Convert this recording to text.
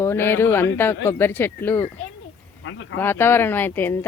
కోనేరు అంతా కొబ్బరి చెట్లు, వాతావరణం అయితే ఎంత.